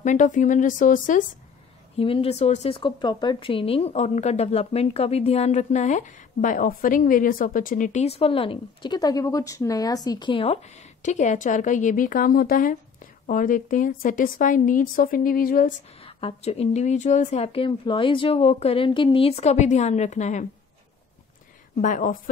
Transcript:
Of human resources, human resources को proper training और उनका डेवलपमेंट का भी ध्यान रखना है by offering various opportunities for learning, ठीक है, ताकि वो कुछ नया सीखें और ठीक है, एचआर का ये भी काम होता है। और देखते हैं satisfy needs of individuals, आप जो इंडिविजुअल्स है, आपके एम्प्लॉयज जो वर्क कर रहे हैं, उनकी नीड्स का भी ध्यान रखना है बाय ऑफरिंग।